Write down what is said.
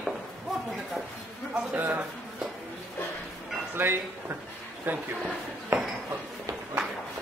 Play. Thank you.